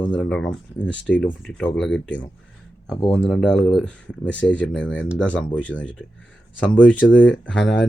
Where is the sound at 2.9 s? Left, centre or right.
Centre.